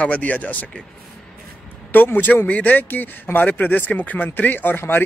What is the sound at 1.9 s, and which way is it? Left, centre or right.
Speech, left.